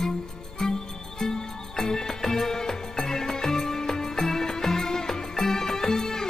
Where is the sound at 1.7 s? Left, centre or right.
Centre.